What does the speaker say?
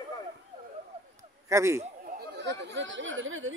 Javi.